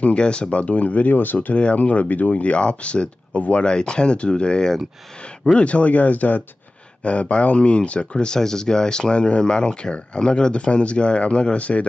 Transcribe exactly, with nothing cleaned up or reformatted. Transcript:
Guess about doing the video, so today I'm gonna be doing the opposite of what I intended to do today and really tell you guys that uh, by all means, uh, criticize this guy, slander him, I don't care. I'm not gonna defend this guy. I'm not gonna say that.